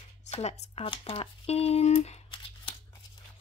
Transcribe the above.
So let's add that in.